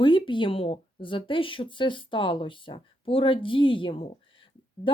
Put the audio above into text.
Вип'ємо за те, що це сталося, порадіємо.